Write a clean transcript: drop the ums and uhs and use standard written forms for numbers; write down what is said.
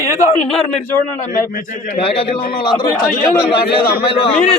ఏదో అంటున్నారు మీరు చూడండి. ఫ్యాకల్టీలో ఉన్న వాళ్ళందరూ చదువు చెప్పడానికి రావట్లేదు. అమ్మాయిలు. మీరే.